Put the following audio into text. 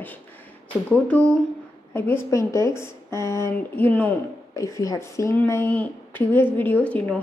So go to ibisPaint X, and you know, if you have seen my previous videos, you know